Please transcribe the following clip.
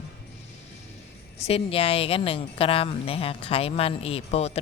เส้นใยก็ 1 กรัมนะคะไขมันอีกโปร